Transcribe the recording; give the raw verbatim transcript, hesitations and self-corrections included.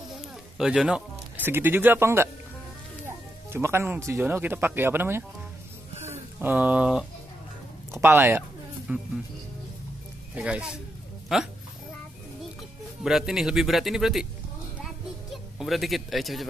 Kalau Jono segitu juga apa enggak? Iya. Cuma kan si Jono kita pakai apa namanya? Uh, kepala ya. Mm-mm. Oke guys. Hah? Berat ini, lebih berat ini berarti? Berat dikit. Oh, berat dikit. Ayo coba coba.